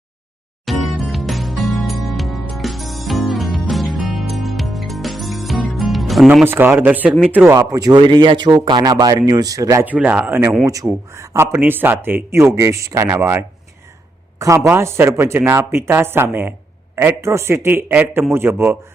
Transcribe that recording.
નમસ્કાર દર્શક મિત્રો, આપ જોઈ રહ્યા છો કાનાબાર ન્યૂઝ રાજુલા અને હું છું આપની સાથે યોગેશ કાનાબાર. ખાંભા સરપંચના પિતા સામે એટ્રોસિટી એક્ટ મુજબ.